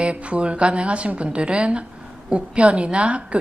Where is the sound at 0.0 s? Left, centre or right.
Right.